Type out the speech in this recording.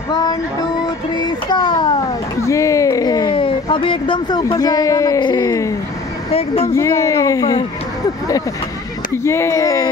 1 2 3 start. ये अभी एकदम से ऊपर जाएगा नक्शी, एकदम से जाएगा ऊपर। ये।